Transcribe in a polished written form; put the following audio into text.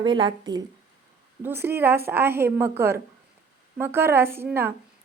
लागतील. दुसरी रास आहे मकर. मकर राशींना.